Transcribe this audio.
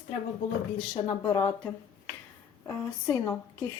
Треба було більше набирати. Сину кефір.